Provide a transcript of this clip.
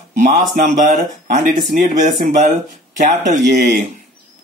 Mass number, and it is indicated by the symbol capital A.